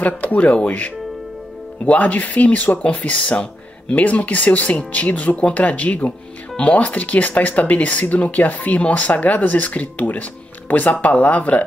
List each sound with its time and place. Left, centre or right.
0.0 s speech: left